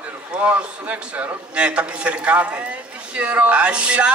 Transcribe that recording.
Πυρκός, δεν ξέρω. Ναι, τα πιθυρκάδε. Τυχερό. Ασά.